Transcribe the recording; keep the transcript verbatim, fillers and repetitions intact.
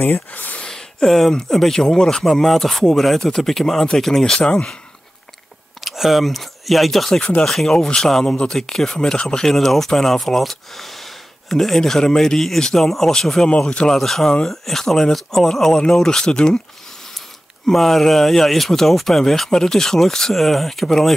Uh, een beetje hongerig, maar matig voorbereid. Dat heb ik in mijn aantekeningen staan. Um, ja, ik dacht dat ik vandaag ging overslaan, omdat ik vanmiddag een beginnende hoofdpijnaanval had. En de enige remedie is dan alles zoveel mogelijk te laten gaan. Echt alleen het aller, allernodigste doen. Maar uh, ja, eerst moet de hoofdpijn weg. Maar dat is gelukt. Uh, ik heb er al even